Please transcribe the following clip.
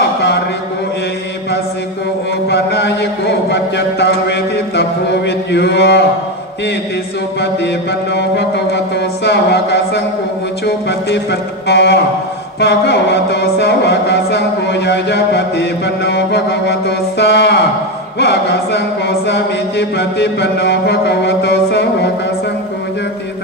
Akāliko ehipassiko opanayiko paccattaṃ veditabbo viññūhīti. Supaṭipanno bhagavato sāvakasaṅgho, ujupaṭipanno bhagavato sāvakasaṅgho, ñāyapaṭipanno bhagavato sāvakasaṅgho, sāmīcipaṭipanno bhagavato sāvakasaṅgho, yadidaṃ